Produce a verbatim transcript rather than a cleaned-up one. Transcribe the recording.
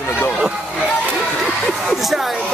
Tú sabes.